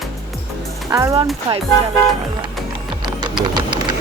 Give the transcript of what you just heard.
R15 চালাই, R1।